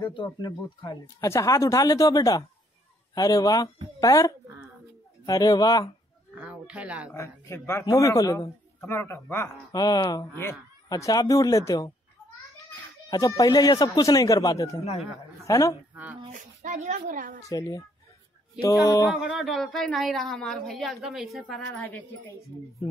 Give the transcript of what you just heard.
तो अपने बहुत खा ले। अच्छा, हाथ उठा लेते हो बेटा? अरे वाह। पैर? अरे वाह। हाँ, उठे लाग। मुंह भी खोल लेते हो? कमर उठा, वाह। हाँ। अच्छा, आप भी उठ लेते हो? अच्छा, पहले ये सब कुछ नहीं कर पाते थे, है ना? चलिए, तो डलता ही नहीं रहा हमारे भैया, एकदम ऐसे पड़ा रहा बेची कैसे।